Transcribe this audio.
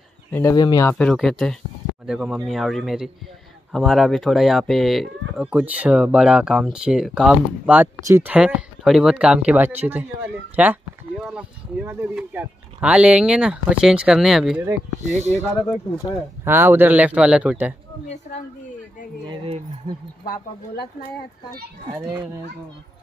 And अभी हम यहाँ पे रुके थे। देखो, मम्मी आ रही मेरी। हमारा अभी थोड़ा यहाँ पे कुछ बड़ा काम बातचीत है, थोड़ी बहुत काम की बातचीत है। क्या? ये वाले व्हील कैप। हाँ, लेंगे ना, वो चेंज करने हैं अभी। एक एक आधा तो टूटा है। हाँ, उधर लेफ्ट वाला टूटा है। बापा बोलत नाही आजकाल। अरे।